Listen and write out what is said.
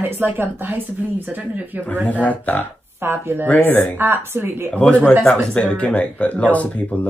And it's like The House of Leaves. I don't know if you ever read that. I've never read that. Fabulous. Really? Absolutely. I've always worried that was a bit of a gimmick, but lots of people